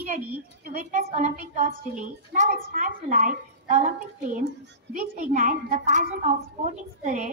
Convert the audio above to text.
Ready to witness Olympic torch relay. Now it's time to light the Olympic flame, which ignite the passion of sporting spirit.